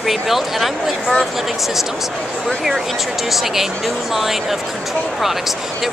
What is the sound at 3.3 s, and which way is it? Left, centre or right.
Speech, centre.